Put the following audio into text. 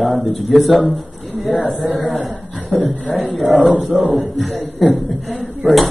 God. Did you get something? Yes, amen. Thank you. I hope so. Thank you. Praise.